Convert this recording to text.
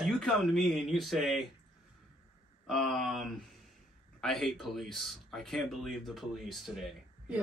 You come to me and you say, I hate police. I can't believe the police today.